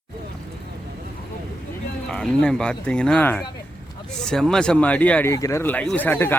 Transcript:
அண்ணன் பார்த்தீங்கன்னா செம்ம செம்ம அடி அடிக்கிறார். Live shot.